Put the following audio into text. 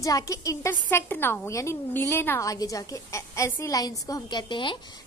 जाके इंटरसेक्ट ना हो, यानी मिले ना आगे जाके, ऐसी लाइंस को हम कहते हैं।